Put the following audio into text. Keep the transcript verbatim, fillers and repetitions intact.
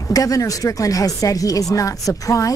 Governor Strickland has said he is not surprised.